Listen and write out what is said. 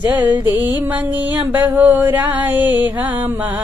जल्दी मंगिया बहोराए।